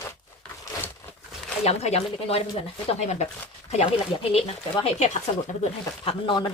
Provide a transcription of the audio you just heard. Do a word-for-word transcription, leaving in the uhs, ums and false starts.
ขยำขยำเล็กๆน้อยๆนะเพื่อนๆนะไม่ต้องให้มันแบบขยำให้ละเอียดให้เละนะแต่ว่าให้แค่ผักสลดนะเพื่อนๆให้แบบผักมันนอนมัน